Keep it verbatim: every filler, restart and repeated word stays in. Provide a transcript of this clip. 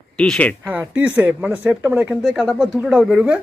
টি shape. হ্যাঁ, টি shape, মানে শেপটা আমরা এখান থেকে কাটার পর দুটো ডাল বেরোবে।